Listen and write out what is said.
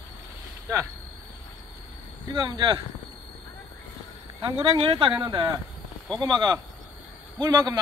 자, 지금 이제 당구랑 연했다 했는데 고구마가 물만큼.